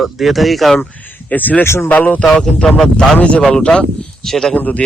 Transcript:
দিয়ে থাকি, কারণ এই সিলেকশন বালু, তাও কিন্তু আমরা দামি যে বালুটা সেটা কিন্তু দিয়ে।